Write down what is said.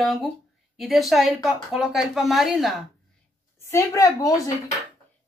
Frango e deixar ele colocar ele para marinar. Sempre é bom, gente,